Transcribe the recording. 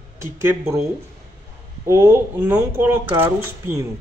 Que quebrou ou não colocaram os pinos.